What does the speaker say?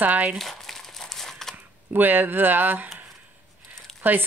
Side with places.